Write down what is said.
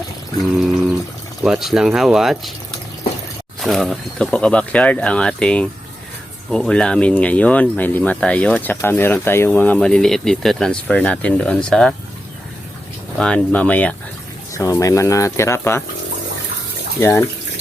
Watch lang ha, watch. So, ito po ka-backyard ang ating uulamin ngayon. May lima tayo. Tsaka meron tayong mga maliliit dito. Transfer natin doon sa pond mamaya. So, may mga tira pa. Yan.